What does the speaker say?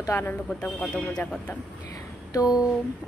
কত আনন্দ করতাম, কত মজা করতাম। তো।